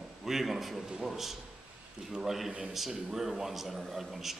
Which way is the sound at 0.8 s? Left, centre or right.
Centre.